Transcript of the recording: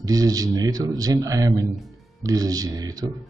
Diesel generator. Then I am in diesel generator.